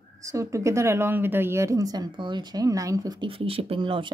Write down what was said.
So together along with the earrings and pearl chain, 950 free షిప్పింగ్లో.